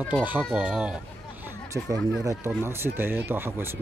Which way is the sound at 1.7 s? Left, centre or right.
Centre.